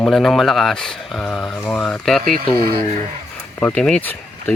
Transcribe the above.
Umulan ng malakas, mga 30 to 40 minutes.